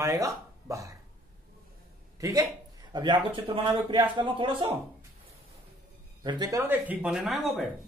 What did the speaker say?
आएगा बाहर। ठीक है, अब यहाँ को चित्र बनाने का प्रयास कर लो थोड़ा सा, फिर से करो, देख ठीक बने ना है वो पे।